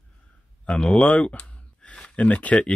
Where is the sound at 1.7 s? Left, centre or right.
Left.